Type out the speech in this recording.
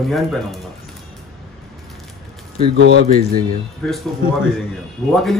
बनियान पहनाऊंगा, फिर गोवा भेज देंगे। फिर इसको गोवा भेजेंगे हम। गोवा के लिए।